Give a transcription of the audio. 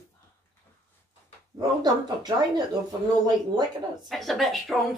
Well done for trying it though, for no liking licorice. It's a bit strong.